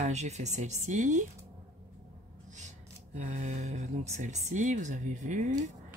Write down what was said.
J'ai fait celle-ci. Donc celle-ci, vous avez vu.